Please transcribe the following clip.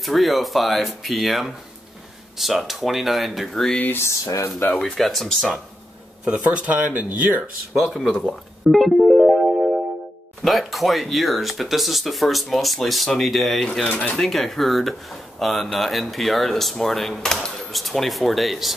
3:05 p.m. It's 29 degrees, and we've got some sun for the first time in years. Welcome to the vlog. Not quite years, but this is the first mostly sunny day, and I think I heard on NPR this morning that it was 24 days.